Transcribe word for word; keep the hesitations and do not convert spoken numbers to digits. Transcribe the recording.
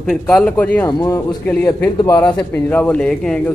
फिर कल को जी हम उसके लिए फिर दोबारा से पिंजरा वो लेके आएंगे।